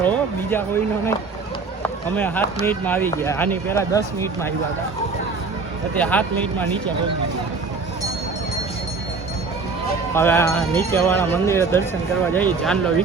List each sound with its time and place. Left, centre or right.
0.0 s a sound: centre
2.1 s speech: centre
6.0 s speech: centre
10.2 s speech: centre